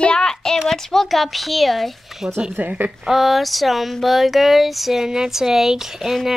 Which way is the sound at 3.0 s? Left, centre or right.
Centre.